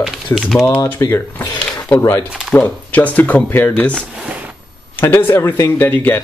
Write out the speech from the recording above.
This is much bigger. All right, well, just to compare this, and that's everything that you get.